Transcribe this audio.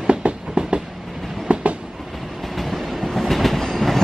(no speech)